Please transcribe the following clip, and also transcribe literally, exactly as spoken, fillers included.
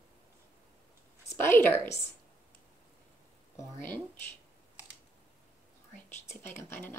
Spiders. Orange. Orange. Let's see if I can find another.